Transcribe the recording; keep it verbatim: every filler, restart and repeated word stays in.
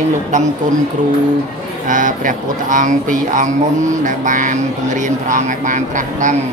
លោកដឹងគុណគ្រូព្រះពុទ្ធអង្គពីរអង្គមុន ដែលបានបង្រៀនព្រះអង្គឲ្យបានត្រាស់ដឹង។